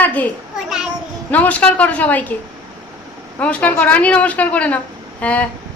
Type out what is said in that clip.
রাধে। নমস্কার করো সবাইকে, নমস্কার করো। আনি নমস্কার করে নাও। হ্যাঁ।